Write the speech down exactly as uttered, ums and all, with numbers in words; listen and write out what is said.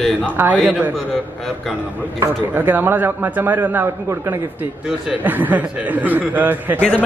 ചെയ്യുന്ന ആയിരം പേർക്കാണ് നമ്മൾ ഗിഫ്റ്റ് കൊടുക്കുന്നത്. ഓക്കെ, നമ്മളെ മച്ചന്മാർ വന്നാൽ അവർക്കും കൊടുക്കണം ഗിഫ്റ്റ്. തീർച്ചയായിട്ടും തീർച്ചയായിട്ടും. ഓക്കെ.